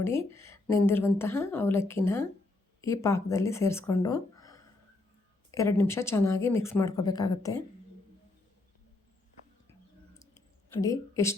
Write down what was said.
ನೋಡಿ, ನೆಂದಿರುವಂತಹ ಅವಲಕ್ಕಿನ ಈ ಪಾಕದಲ್ಲಿ ಸೇರಿಸ್ಕೊಂಡು 2 ನಿಮಿಷ ಚೆನ್ನಾಗಿ ಮಿಕ್ಸ್ ಮಾಡ್ಕೋಬೇಕಾಗತ್ತೆ. ನೋಡಿ, ಎಷ್ಟು.